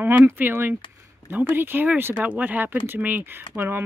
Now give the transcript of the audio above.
I'm feeling. Nobody cares about what happened to me when all